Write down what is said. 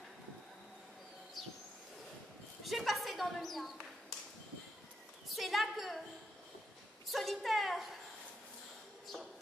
J'ai passé dans le mien. C'est là que, solitaire,